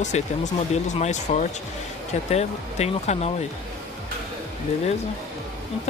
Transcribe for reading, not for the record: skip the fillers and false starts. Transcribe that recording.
Você temos modelos mais fortes que até tem no canal aí. Beleza? Então.